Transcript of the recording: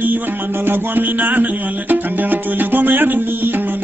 Mandola gomina na yole kande atole gongo ya ni.